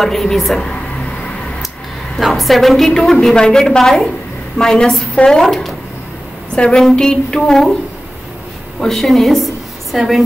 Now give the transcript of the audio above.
Revision. Now 72 divided by minus 4, 72, question is 72.